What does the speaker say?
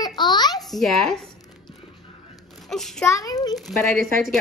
For us? Yes. And strawberry. But I decided to get